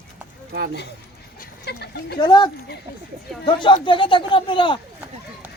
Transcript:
চলো দর্শক, দেখে থাকুন আপনারা।